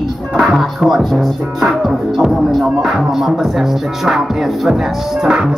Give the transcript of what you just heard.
I buy a car just to keep a woman on my arm. I possess the charm and finesse to make a